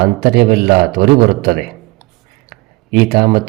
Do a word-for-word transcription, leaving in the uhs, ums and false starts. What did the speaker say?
ಆಂತರ್ಯವೆಲ್ಲ ತೋರಿಬರುತ್ತದೆ. ಈತ ಮತ್ತು.